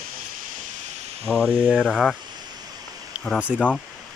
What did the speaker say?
और ये रहा रांसी गांव।